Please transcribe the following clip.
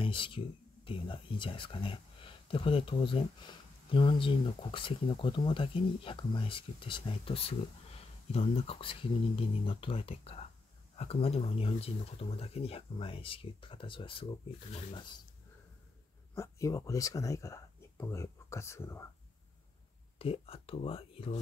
円支給っていうのはいいんじゃないですかね。で、これ当然、日本人の国籍の子供だけに100万円支給ってしないと、すぐいろんな国籍の人間に乗っ取られていくから、あくまでも日本人の子供だけに100万円支給って形はすごくいいと思います。まあ、要はこれしかないから、日本が復活するのは。で、あとはいろ